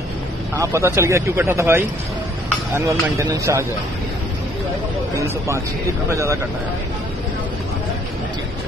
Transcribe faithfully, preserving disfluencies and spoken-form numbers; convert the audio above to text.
हाँ पता चल गया क्यों कटा था भाई, annual maintenance charge है तीन सौ पाँच, एक रुपये ज़्यादा कटा है।